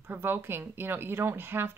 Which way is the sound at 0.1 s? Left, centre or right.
Right.